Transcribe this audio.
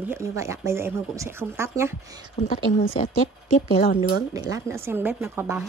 Hiệu như vậy ạ. Bây giờ em Hương cũng sẽ không tắt nhá. Không tắt, em Hương sẽ test tiếp cái lò nướng để lát nữa xem bếp nó có báo.